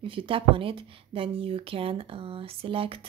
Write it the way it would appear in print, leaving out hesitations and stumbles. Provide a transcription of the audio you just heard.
If you tap on it, then you can select